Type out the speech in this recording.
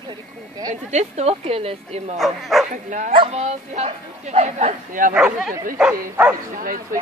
Wenn sie das durchgehen lässt immer. Ist ja klar. Aber sie hat gut geredet. Ja, aber das ist nicht richtig. Hättest du gleich.